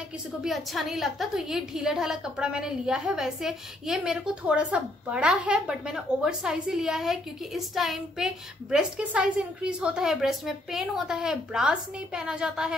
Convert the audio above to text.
किसी को भी अच्छा नहीं लगता। तो ये ढीला ढाला कपड़ा मैंने लिया है। वैसे ये मेरे को थोड़ा सा बड़ा है बट मैंने ओवर साइज ही लिया है क्योंकि इस टाइम पे ब्रेस्ट के साइज इंक्रीज होता है, ब्रेस्ट में पेन होता है, ब्रास नहीं पहना जाता है।